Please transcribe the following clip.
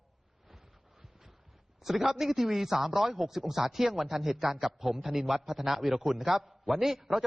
สวัสดีครับ นี่คือทีวี 360 องศาเที่ยงวันทันเหตุการณ์กับผมธนินวัฒน์พัฒนาวีรคุณนะครับ วันนี้เราจะ